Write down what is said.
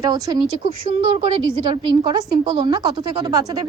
এটা হচ্ছে নিচে খুব সুন্দর করে ডিজিটাল প্রিন্ট করা সিম্পল ওড়না। কত থেকে কত বাচ্চাদের?